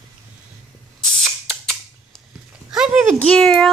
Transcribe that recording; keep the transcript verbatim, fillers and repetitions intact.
Hi, baby girl.